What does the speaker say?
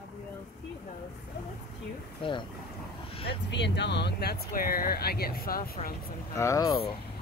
Gabrielle's Tea House. Oh, that's cute. Yeah. That's Viendong. That's where I get pho from sometimes. Oh.